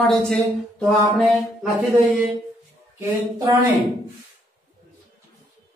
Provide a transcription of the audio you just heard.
માટે છે. તો આપણે લખી દઈએ કે ત્રણેય.